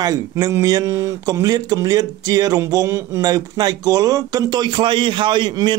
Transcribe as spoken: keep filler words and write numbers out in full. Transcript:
និងមានគម្លាតគម្លាតជារង្វង់នៅផ្នែកគល់កន្ទុយខ្លីហើយមាន។